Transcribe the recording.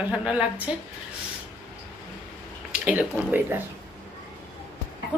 ঠান্ডা লাগছে, এরকম ওয়েদার। এখন।